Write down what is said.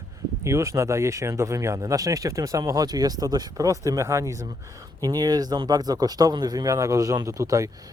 Już nadaje się do wymiany. Na szczęście w tym samochodzie jest to dość prosty mechanizm i nie jest on bardzo kosztowny. Wymiana rozrządu tutaj.